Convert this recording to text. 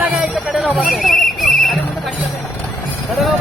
कडेला.